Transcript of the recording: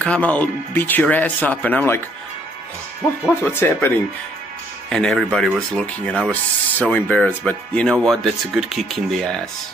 Come, I'll beat your ass up. And I'm like, what's happening? And everybody was looking, and I was so embarrassed. But you know what? That's a good kick in the ass.